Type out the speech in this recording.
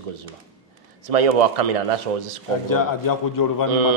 Zino simanyi oba wakamera anasobola ozisika obulungi. Ajja kujja oluvannyuma.